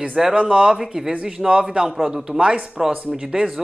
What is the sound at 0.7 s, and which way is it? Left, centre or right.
Speech, centre.